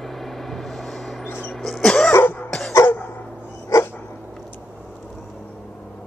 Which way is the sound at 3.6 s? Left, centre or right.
Left.